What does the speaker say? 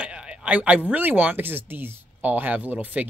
I really want, because these all have little figures.